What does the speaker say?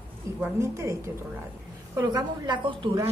Igualmente de este otro lado. Colocamos la costura.